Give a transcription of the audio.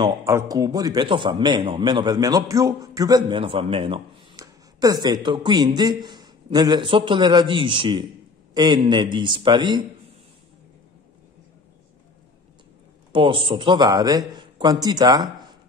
Al cubo, ripeto, fa meno, meno per meno più, più per meno fa meno. Perfetto, quindi sotto le radici n dispari posso trovare quantità.